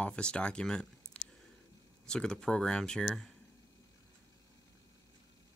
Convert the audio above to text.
Office document. Let's look at the programs here.